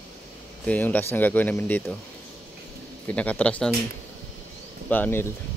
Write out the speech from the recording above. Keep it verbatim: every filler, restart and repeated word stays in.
Ito yung last na gagawin namin dito. Pinakatras ng panel.